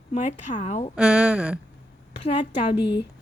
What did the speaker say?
ไม้เท้า เออ พระเจ้าดี